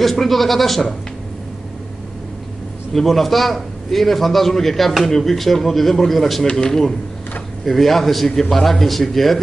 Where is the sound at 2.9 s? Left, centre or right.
Centre.